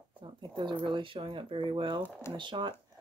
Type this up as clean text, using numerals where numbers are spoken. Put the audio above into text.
I don't think those are really showing up very well in the shot.